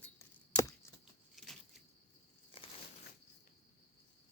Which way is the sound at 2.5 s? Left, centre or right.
Left.